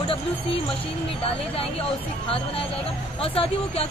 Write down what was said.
OWC machine में डाले जाएंगे और उससे खाद बनाया जाएगा। और साथ ही वो क्या